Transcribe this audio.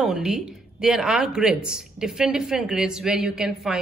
Only there are grids, different, different grids where you can find.